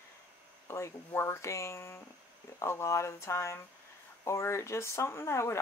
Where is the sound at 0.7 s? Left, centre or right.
Left.